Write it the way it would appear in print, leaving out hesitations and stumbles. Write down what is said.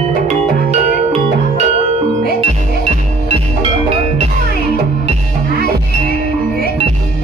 (no speech)